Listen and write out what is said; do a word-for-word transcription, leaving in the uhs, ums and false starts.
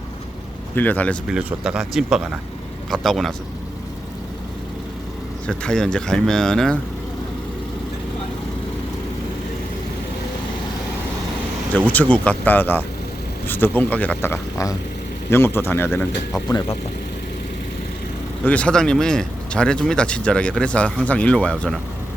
빌려달래서 빌려줬다가 찐빠가 나. 갔다 오고 나서. 저 타이어 이제 갈면은 이제 우체국 갔다가 휴대폰 가게 갔다가, 아, 영업도 다녀야 되는데 바쁘네 바빠. 여기 사장님이 잘해줍니다, 친절하게. 그래서 항상 일로 와요 저는.